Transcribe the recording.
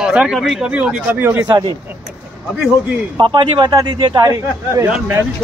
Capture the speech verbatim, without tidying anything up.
Sir, कभी कभी होगी, कभी होगी शादी? अभी होगी। पापा जी, बता दीजिए तारीख। यार, मैं भी।